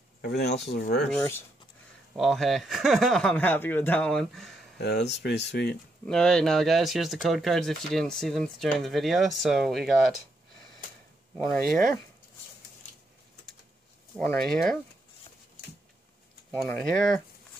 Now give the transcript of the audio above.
Everything else was reverse. Reverse. Well, hey, I'm happy with that one. Yeah, that's pretty sweet. Alright, now guys, here's the code cards if you didn't see them during the video. So we got one right here, one right here, one right here,